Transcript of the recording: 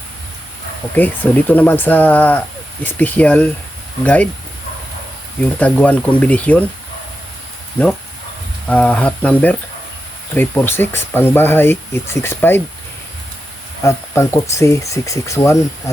Okay, so dito naman sa special guide, yung tag 1 combination, no? Hot number 346, pangbahay 865 at pangkotse 661.